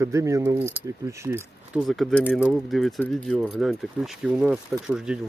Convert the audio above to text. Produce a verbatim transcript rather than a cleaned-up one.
Академія наук і ключі. Хто з Академії наук дивиться відео, гляньте, ключики у нас, так що ждіть.